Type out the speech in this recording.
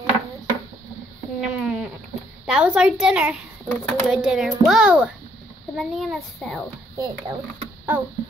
That was our dinner. It was a good dinner. Whoa! The bananas fell. Here you go. Oh.